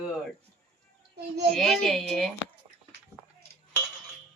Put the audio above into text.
Good. ఏంటి అయ్యే?